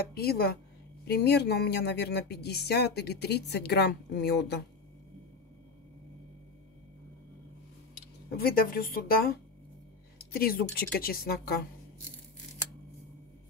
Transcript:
Пила примерно у меня, наверное, 50 или 30 грамм меда. Выдавлю сюда 3 зубчика чеснока.